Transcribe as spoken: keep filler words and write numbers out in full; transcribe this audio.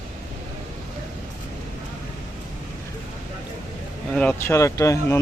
রাত সাড়ে আটটায়।